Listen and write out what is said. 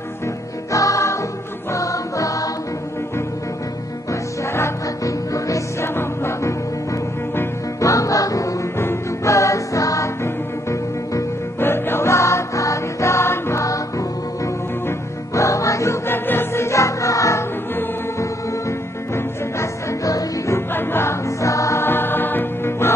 Merdeka untuk membangun masyarakat Indonesia membangun, membangun untuk bersatu, berdaulat, adil dan makmur, memajukan kesejahteraan umum, mencerdaskan kehidupan bangsa.